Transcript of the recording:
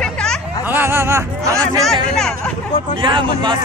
Anga, anga, anga. Anga train ka·a. Ya, bus.